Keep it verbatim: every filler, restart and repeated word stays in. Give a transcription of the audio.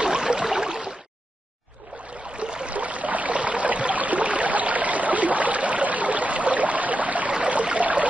(no speech)